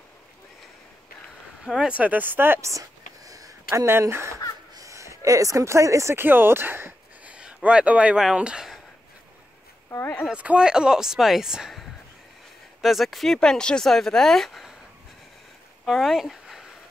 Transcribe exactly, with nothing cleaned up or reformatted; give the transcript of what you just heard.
All right, so there's steps, and then it is completely secured right the way round. All right, and it's quite a lot of space. There's a few benches over there. All right.